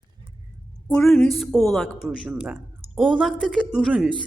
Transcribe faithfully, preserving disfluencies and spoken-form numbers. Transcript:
Uranüs Oğlak Burcu'nda. Oğlak'taki Uranüs